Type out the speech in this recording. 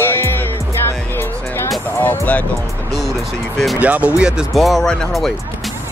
You feel me? Quit playing, you know what I'm saying? We got the all black on with the nude and shit, you feel me? Y'all, but we at this bar right now. Hold on, wait.